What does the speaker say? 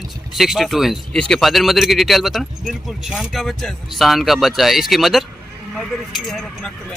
62 inch. इसके father mother की detail बताना। बिल्कुल, शान का बच्चा है सर। शान का बच्चा है। इसकी मदर? मदर इसकी है रत्नाकर।